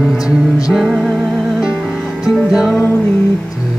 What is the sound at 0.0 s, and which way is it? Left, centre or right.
Music, centre.